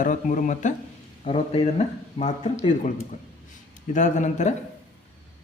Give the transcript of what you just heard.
63 ಮತ್ತು 65ನ್ನು ಮಾತ್ರ ತೆಗೆದುಕೊಳ್ಬೇಕು. ಇದಾದ ನಂತರ.